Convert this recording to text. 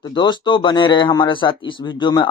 तो दोस्तों बने रहे हमारे साथ इस वीडियो में।